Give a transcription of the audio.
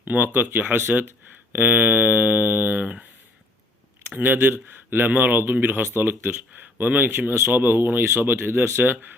Muhakkak ki haset nedir? Lemaradun bir hastalıktır. Ve men kim esabehu ona isabet ederse.